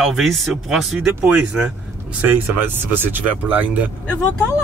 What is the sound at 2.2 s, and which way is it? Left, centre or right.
Speech, right.